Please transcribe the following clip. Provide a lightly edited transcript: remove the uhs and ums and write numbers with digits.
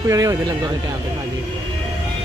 پورے ہو جاندے لنگر دے ٹائم تے۔ ہاں جی۔